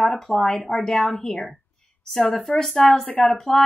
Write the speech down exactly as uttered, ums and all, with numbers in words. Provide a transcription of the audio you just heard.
Got applied are down here. So the first styles that got applied